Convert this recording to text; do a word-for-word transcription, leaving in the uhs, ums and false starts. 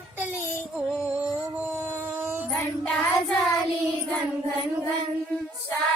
उठली ऊ. घंटा झाली घन घन घन.